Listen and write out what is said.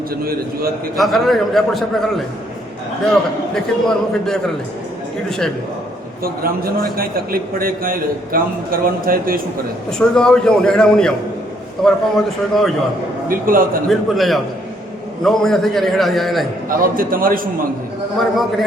જનોએ રજૂઆત કે હા, કરેલી, ડેપ્યુટી સાહેબને કરેલી બે વખત, લેખિતમાં અને મૌખિક બે કરેલી ટીડી સાહેબને. તો ગ્રામજનોને કંઈ તકલીફ પડે, કંઈ કામ કરવાનું થાય તો એ શું કરે? તો સોયગામ આવી જાઉં, નેહડા હું નહીં આવું. તમારે કામ હોય તો સોયગામ આવી જવાનું. બિલકુલ આવતા નથી? બિલકુલ નહીં આવતા. 9 મહિના થઈ ગયા, નેહડા આવ્યા નહીં. આ બાબતે તમારી શું માંગ છે? અમારી માંગ.